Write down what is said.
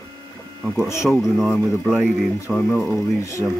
I've got a soldering iron with a blade in, so I melt all these